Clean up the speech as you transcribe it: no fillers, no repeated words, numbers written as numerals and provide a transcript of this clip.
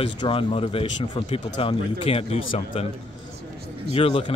Always drawing motivation from people telling you you can't do something. You're looking